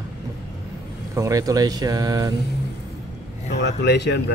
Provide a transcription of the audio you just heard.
Congratulations. Congratulations.